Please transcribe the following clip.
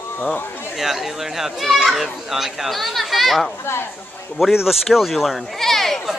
Oh. Yeah, you learn how to live on a couch. Wow. What are the skills you learn?